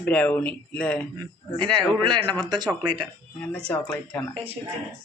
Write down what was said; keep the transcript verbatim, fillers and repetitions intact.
Brownie അല്ലേ? അതിന്റെ ഉള്ള എണ്ണ മൊത്തം ചോക്ലേറ്റാണ്. അങ്ങനെ ചോക്ലേറ്റ് ആണ്.